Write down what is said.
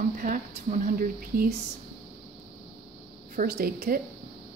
Compact 100 piece first aid kit.